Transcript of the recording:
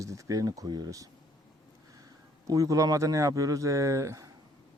Dediklerini koyuyoruz. Bu uygulamada ne yapıyoruz?